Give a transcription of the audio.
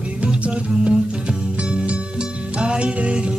Rwibutso rw'Umutoni. Ayirehe.